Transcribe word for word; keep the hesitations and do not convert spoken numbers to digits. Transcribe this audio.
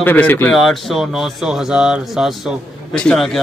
पे बेसिकली आठ सौ, नौ सौ, हजार, सात सौ इस तरह के।